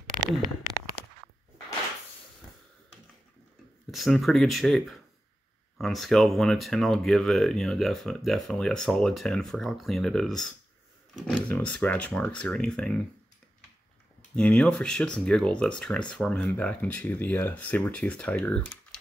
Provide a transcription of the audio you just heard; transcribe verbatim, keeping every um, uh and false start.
It's in pretty good shape. On a scale of one to ten, I'll give it, you know, def definitely a solid ten for how clean it is. There's no scratch marks or anything. And you know, for shits and giggles, let's transform him back into the uh, saber-toothed tiger.